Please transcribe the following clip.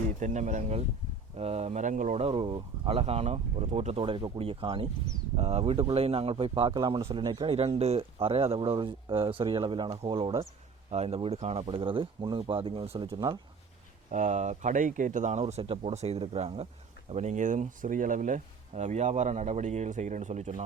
தென்னை மரங்களோட ஒரு அழகான ஒரு தோற்றத்தோடு இருக்கக்கூடிய காணி. வீட்டுக்குள்ளேயும் நாங்கள் போய் பார்க்கலாம்னு சொல்லி நினைக்கிறேன். 2 அறை, அதை விட ஒரு சிறிய அளவிலான ஹோலோட இந்த வீடு காணப்படுகிறது. முன்னுக்கு பார்த்தீங்கன்னு சொல்லி சொன்னால் கடைக்கு ஏற்றதான ஒரு செட்டப்போடு செய்திருக்கிறாங்க. அப்போ நீங்கள் எதுவும் சிறிய அளவில் வியாபார நடவடிக்கைகள் செய்கிறேன்னு சொல்லி சொன்னால்.